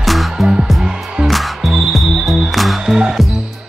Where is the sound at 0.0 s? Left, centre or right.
Centre.